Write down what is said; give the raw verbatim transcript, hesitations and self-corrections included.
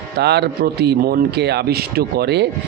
তার প্রতি মনকে আবিষ্ট করে।